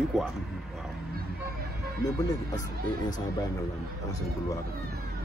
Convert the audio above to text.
Quoi, waaw. Mais ba léegi as instant bàyyi nga lamb, ancien gloire.